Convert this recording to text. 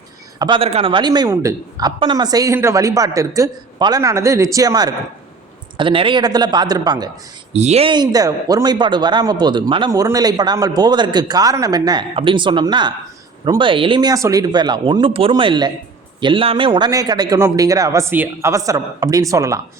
அப்போ அதற்கான வலிமை உண்டு. அப்போ நம்ம செய்கின்ற வழிபாட்டிற்கு பலனானது நிச்சயமாக இருக்கும். அது நிறைய இடத்துல பார்த்துருப்பாங்க. ஏன் இந்த ஒருமைப்பாடு வராமல் போகுது, மனம் ஒருநிலைப்படாமல் போவதற்கு காரணம் என்ன அப்படின்னு சொன்னோம்னா ரொம்ப எளிமையாக சொல்லிட்டு போயிடலாம். ஒன்றும் பொறுமை இல்லை, எல்லாமே உடனே கிடைக்கணும் அப்படிங்கிற அவசரம் அப்படின்னு சொல்லலாம்.